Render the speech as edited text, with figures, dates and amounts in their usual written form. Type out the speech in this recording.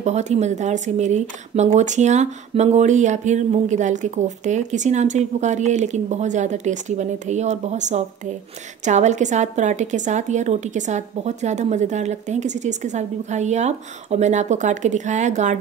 बहुत ही मज़ेदार से मेरी मंगोछियाँ, मंगोड़ी या फिर मूंग की दाल के कोफ्ते, किसी नाम से भी पुकारिए, लेकिन बहुत ज़्यादा टेस्टी बने थे ये और बहुत सॉफ्ट थे। चावल के साथ, पराठे के साथ या रोटी के साथ बहुत ज़्यादा मज़ेदार लगते हैं। किसी चीज़ के साथ भी खाइए आप। और मैंने आपको काट के दिखाया है, गांठ।